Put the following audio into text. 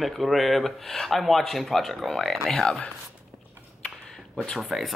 McRib. I'm watching Project Runway and they have, what's her face?